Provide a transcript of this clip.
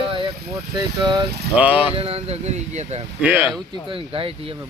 એક મોટરસાયકલ, બે જણા અંદર ગરી ગયા હતા. ઊંચું કરીને ગાડી અમે.